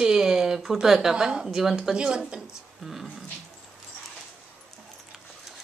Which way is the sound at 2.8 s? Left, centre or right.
Centre.